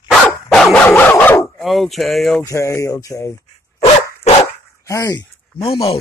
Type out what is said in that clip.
Okay. Hey, Momo,